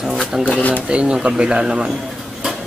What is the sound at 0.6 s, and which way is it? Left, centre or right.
Speech, left.